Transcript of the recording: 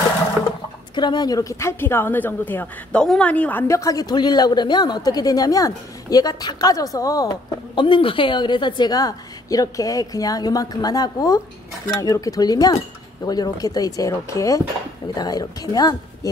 그러면 이렇게 탈피가 어느 정도 돼요. 너무 많이 완벽하게 돌리려고 그러면 어떻게 되냐면 얘가 다 까져서 없는 거예요. 그래서 제가 이렇게 그냥 요만큼만 하고 그냥 이렇게 돌리면 이걸 이렇게 또 이제 이렇게 여기다가 이렇게 하면.